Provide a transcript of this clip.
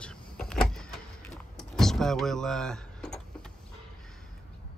Spare wheel there.